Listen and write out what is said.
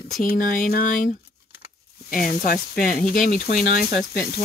$19.99. And so I spent, he gave me 29, so I spent